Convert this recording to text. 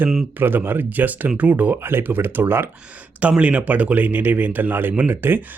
பிரதமர் Justin Trudeau அழைப்பு விடுத்துள்ளார். தமிழின படுகொலை நினைவேந்தல் நாளை முன்னிட்டு